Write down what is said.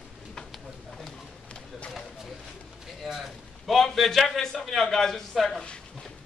Well, Jeff has something out, guys. Just a second.